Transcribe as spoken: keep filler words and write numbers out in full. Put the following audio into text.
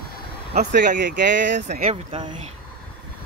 I still gotta get gas and everything.